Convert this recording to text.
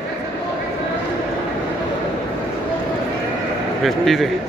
Despide.